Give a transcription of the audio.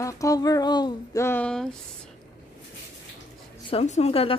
Cover of the Samsung Galaxy.